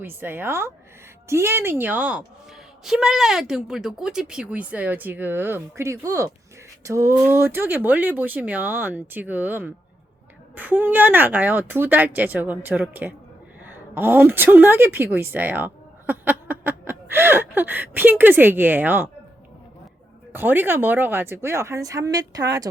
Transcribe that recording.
있어요. 뒤에는요, 히말라야 등불도 꽃이 피고 있어요, 지금. 그리고 저쪽에 멀리 보시면 지금 풍년화가요, 두 달째 저금 저렇게 엄청나게 피고 있어요. 핑크색이에요. 거리가 멀어 가지고요, 한 3m.